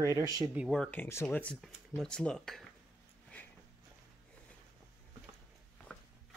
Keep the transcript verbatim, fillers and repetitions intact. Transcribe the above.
Should be working, so let's let's look.